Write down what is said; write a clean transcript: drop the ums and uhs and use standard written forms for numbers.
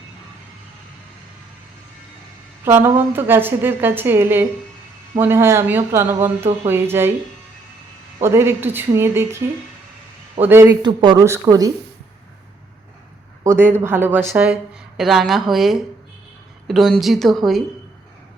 প্রাণবন্ত গাছেদের কাছে এলে মনে হয় আমিও প্রাণবন্ত হয়ে যাই। ওদের একটু ছুঁয়ে দেখি, ওদের একটু পরশ করি, ওদের ভালোবাসায় রাঙা হয়ে রঞ্জিত হই।